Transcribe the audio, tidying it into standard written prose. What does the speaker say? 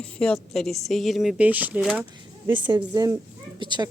Fiyatları ise 25 lira ve sebze bıçak.